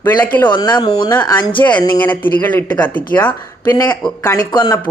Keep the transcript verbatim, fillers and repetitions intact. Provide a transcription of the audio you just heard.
വിളക്കിൽ ഒന്ന്, മൂന്ന്, അഞ്ച് എന്നിങ്ങനെ തിരികളിട്ട് കത്തിക്കുക. പിന്നെ കണിക്കൊന്ന.